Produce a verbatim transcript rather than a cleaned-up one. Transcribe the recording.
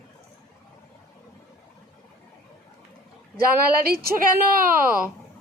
জানালা দিচ্ছ কেন?